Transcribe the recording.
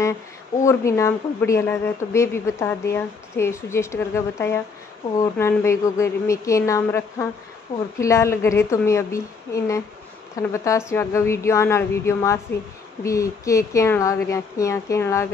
और भी नाम कोई बढ़िया लगे तो बे भी बता दिया, थे सुजेस्ट करके बताया। और नान भाई को घर में के नाम रखा। और फिलहाल घरे तो मैं अभी इन्हें थाने बता सी आगे वीडियो आने वाले वीडियो में आसी भी के कहने लाग रहा, किया कहने लाग।